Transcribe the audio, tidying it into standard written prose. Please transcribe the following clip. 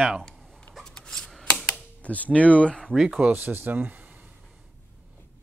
Now, this new recoil system.